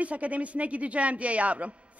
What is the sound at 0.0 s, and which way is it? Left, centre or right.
A man's voice, right.